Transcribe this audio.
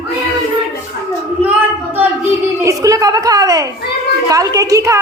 স্কুলে কবে খাওয়াবে? কালকে কি খাওয়াবে?